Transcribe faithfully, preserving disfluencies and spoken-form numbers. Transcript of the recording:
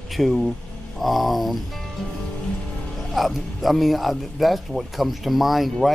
To, um, I, I mean, I, that's what comes to mind right.